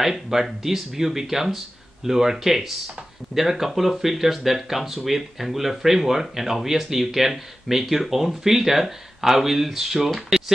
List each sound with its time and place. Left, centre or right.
0.0 s speech: centre